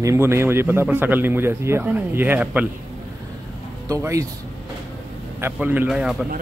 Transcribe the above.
नींबू नहीं है मुझे पता, पर शकल नींबू जैसी है। ये है एप्पल। तो गाइस एप्पल मिल रहा है यहाँ पर।